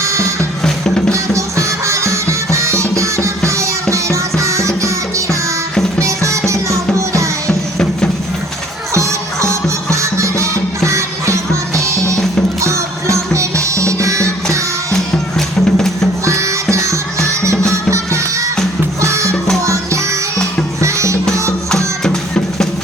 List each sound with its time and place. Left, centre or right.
0.6 s music: centre
1.1 s music: right
9.0 s music: right
14.9 s music: centre
16.2 s music: right
19.6 s music: right
22.0 s music: centre